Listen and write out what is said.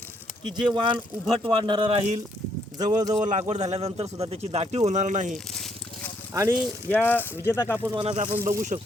की जे वाण उभट वाढणारं राहील, जवळजवळ लागवड झाल्यानंतर सुद्धा त्याची दाटी होणार नाही. आणि या विजेता कापूस वाणाचा आपण बघू शकतो.